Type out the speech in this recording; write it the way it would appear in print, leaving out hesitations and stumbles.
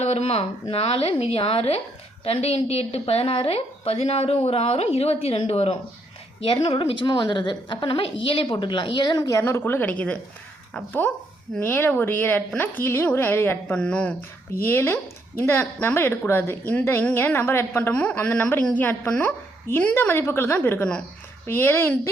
வருமா? 4 மீதி 6, 2 இன்ட்டு 8 16, 16 ஒரு 6 22 வரும். 200 மிச்சமாக வந்துடுது. அப்போ நம்ம 7 போட்டுக்கலாம். 7 தான் நமக்கு 200க்குள்ளே கிடைக்கிது. அப்போது மேலே ஒரு 7 ஆட் பண்ணால் கீழேயும் ஒரு 7 ஆட் பண்ணணும். 7 இந்த நம்பர் எடுக்கக்கூடாது. இந்த இங்கே என்ன நம்பர் ஆட் பண்ணுறோமோ அந்த நம்பர் இங்கேயும் ஆட் பண்ணணும். இந்த மதிப்புக்களை தான் பெருக்கணும். இப்போ 7 இன்ட்டு.